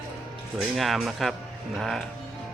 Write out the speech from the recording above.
สวยงามนะครับนะฮะ